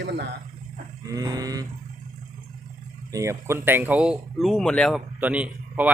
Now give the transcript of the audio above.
มันหนา นี่ครับคนแต่งเขารู้หมดแล้วครับตอนนี้เพราะว่า